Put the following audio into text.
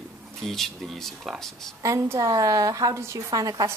teach these classes. And how did you find the classes?